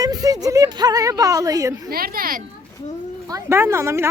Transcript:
Temsilciliği paraya bağlayın. Nereden? Ben de anam.